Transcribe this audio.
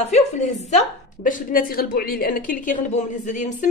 صافي. وفي الهزة باش البنات يغلبوا عليه، لأن كاين اللي كيغلبوهم الهزة ديال المسمن.